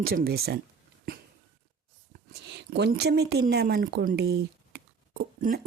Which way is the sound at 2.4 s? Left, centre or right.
Right.